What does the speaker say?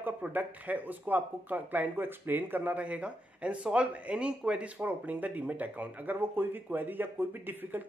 आपका प्रोडक्ट है उसको आपको क्लाइंट को एक्सप्लेन करना रहेगा and solve any queries for opening the demat account. अगर वो कोई भी क्वेरी या कोई भी डिफिकल्ट